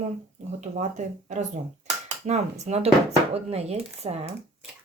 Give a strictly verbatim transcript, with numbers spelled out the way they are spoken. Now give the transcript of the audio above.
Готувати разом. Нам знадобиться одне яйце.